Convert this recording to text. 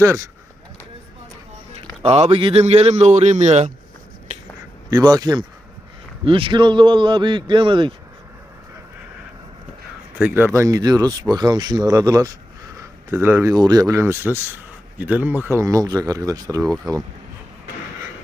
Abi gidim gelim de uğrayayım ya. Bir bakayım. 3 gün oldu vallahi bir yükleyemedik. Tekrardan gidiyoruz. Bakalım şimdi aradılar. Dediler bir uğrayabilir misiniz? Gidelim bakalım ne olacak arkadaşlar, bir bakalım.